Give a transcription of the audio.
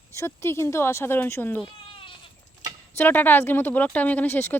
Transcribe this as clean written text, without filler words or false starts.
সত্যি কিন্তু অসাধারণ সুন্দর। চলো টাটা, আজকের মতো ব্লগটা আমি এখানে শেষ করছি।